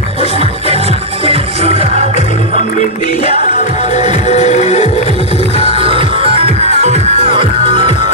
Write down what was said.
दुश्मन के छक्के छुड़ा दे हम इंडिया।